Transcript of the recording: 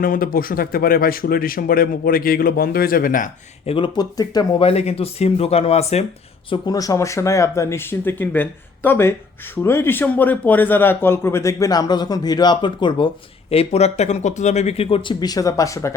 মনের মধ্যে প্রশ্ন থাকতে পারে, ভাই 16 ডিসেম্বরের উপরে কি এগুলো বন্ধ হয়ে যাবে? না, এগুলো প্রত্যেকটা মোবাইলে কিন্তু সিম ঢোকানো আছে, সো কোনো সমস্যা নাই, আপনারা নিশ্চিন্তে কিনবেন। তবে 16 ডিসেম্বরের পরে যারা কল করবে, দেখবেন আমরা যখন ভিডিও আপলোড করব, এই প্রোডাক্টটা এখন কত দামে বিক্রি করছি? 20,500 টাকা।